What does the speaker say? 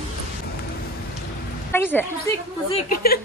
লাগিছে?